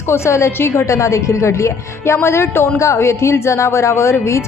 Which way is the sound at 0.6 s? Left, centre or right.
Left.